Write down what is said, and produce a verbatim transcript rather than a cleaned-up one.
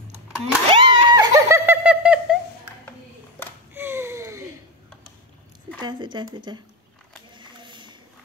Sudah, sudah, sudah.